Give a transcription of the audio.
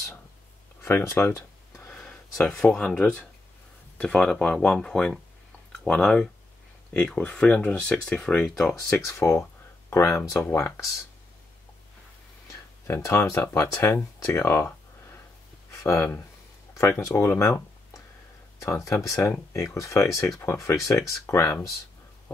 Fragrance load. So 400 divided by 1.10 equals 363.64 grams of wax. Then times that by 10 to get our fragrance oil amount, times 10% equals 36.36 grams.